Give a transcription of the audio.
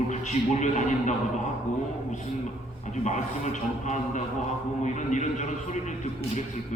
같이 몰려다닌다고도 하고 무슨 아주 말씀을 전파한다고 하고 뭐 이런저런 소리를 듣고 그랬을 거예요.